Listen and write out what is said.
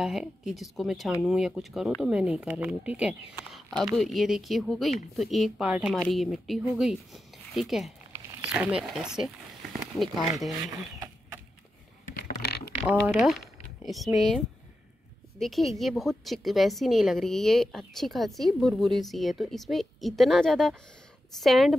है कि जिसको मैं छानूँ या कुछ करूँ, तो मैं नहीं कर रही हूँ, ठीक है। अब ये देखिए हो गई, तो एक पार्ट हमारी ये मिट्टी हो गई, ठीक है। इसको मैं ऐसे निकाल दे रही हूँ। और इसमें देखिए ये बहुत वैसी नहीं लग रही है, ये अच्छी खासी भुरभुरी सी है, तो इसमें इतना ज़्यादा सैंड।